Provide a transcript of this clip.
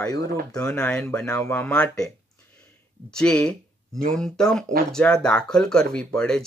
વાયુરૂપ ધન આયન બનાવવા માટે જે ન્યૂનતમ ઉર્જા દાખલ કરવી પડે.